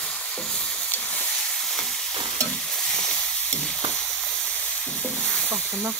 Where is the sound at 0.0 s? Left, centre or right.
Left.